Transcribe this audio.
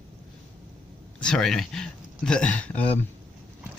Sorry, anyway.